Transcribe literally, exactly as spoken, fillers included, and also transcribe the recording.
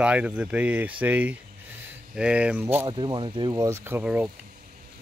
Side of the B A C. Um, what I didn't want to do was cover up.